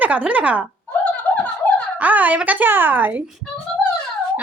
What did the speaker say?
দেখা, ধরে দেখা, আয় আমার কাছে আয়।